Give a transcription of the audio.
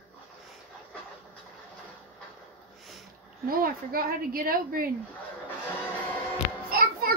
No, I forgot how to get out, Braden. Fuck, fuck.